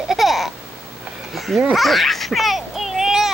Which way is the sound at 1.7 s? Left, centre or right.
Centre.